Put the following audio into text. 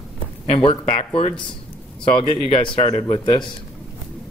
And work backwards. So I'll get you guys started with this.